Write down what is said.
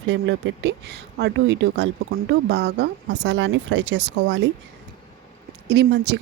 ఫ్లేమ్లో పెట్టి అటు ఇటు కలుపుకుంటూ బాగా మసాలాని ఫ్రై చేసుకోవాలి. ఇది మంచిగా.